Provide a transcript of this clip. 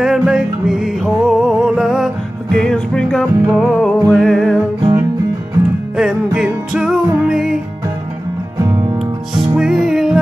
And make me whole again. Spring up, oh, and give to me sweet.